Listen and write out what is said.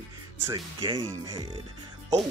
to Gamehead. Oh,